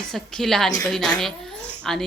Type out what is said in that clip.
सख्खी लहान बहीण आहे आणि.